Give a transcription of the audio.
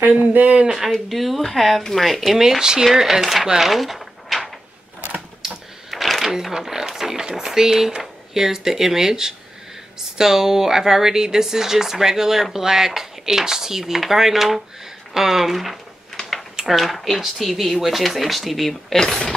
And then I do have my image here as well. Let me hold it up so you can see. Here's the image. So I've already, this is just regular black HTV vinyl, or HTV, which is HTV. It's